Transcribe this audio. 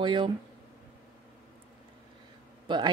Oil. But I